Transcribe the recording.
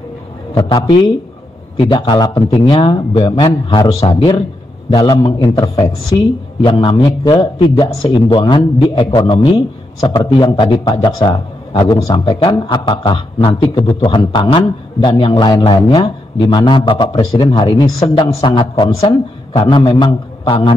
Tetapi tidak kalah pentingnya BUMN harus hadir dalam mengintervensi yang namanya ketidakseimbangan di ekonomi seperti yang tadi Pak Jaksa Agung sampaikan, apakah nanti kebutuhan pangan dan yang lain-lainnya, di mana Bapak Presiden hari ini sedang sangat concern karena memang pangan.